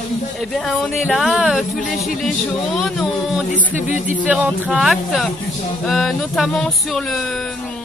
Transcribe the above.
Eh bien, on est là, tous les gilets jaunes, on distribue différents tracts, notamment sur le